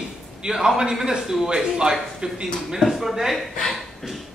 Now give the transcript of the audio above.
How many minutes do we waste? Like 15 minutes per day?